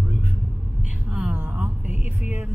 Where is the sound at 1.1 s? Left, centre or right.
Right.